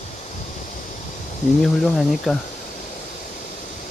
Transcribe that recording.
이미 훌륭하니까.